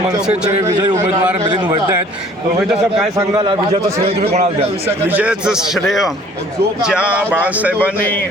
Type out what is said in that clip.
मनसेचे विजयी उमेदवार मिलिंद वैद्य आहेत. वैद्य साहेब, काय सांगाल, विजयाचं श्रेय तुम्ही कोणाला द्याल? विजयाचं श्रेय ज्या बाळासाहेबांनी.